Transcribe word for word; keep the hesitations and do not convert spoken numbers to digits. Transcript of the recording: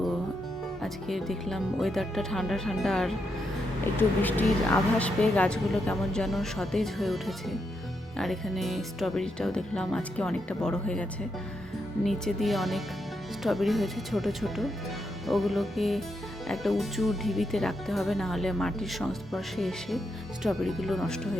আজকে দেখলাম ওয়েদারটা ঠান্ডা ঠান্ডা, আর একটু বৃষ্টির আভাস পেয়ে গাছগুলো কেমন যেন সতেজ হয়ে উঠেছে। আর এখানে স্ট্রবেরিটাও দেখলাম আজকে অনেকটা বড় হয়ে গেছে, নিচে দিয়ে অনেক স্ট্রবেরি হয়েছে ছোট ছোট। ওগুলোকে একটা উঁচু ঢিবিতে রাখতে হবে, নাহলে মাটির সংস্পর্শে এসে স্ট্রবেরিগুলো নষ্ট হয়ে।